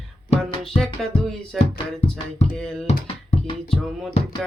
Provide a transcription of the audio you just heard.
মানুষ একটা দুই চাকার সাইকেল, কি চমৎকার।